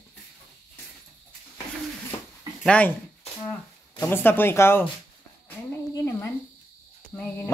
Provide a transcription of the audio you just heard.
Nay, kamusta po ikaw? Ay, maigi naman. Maigi.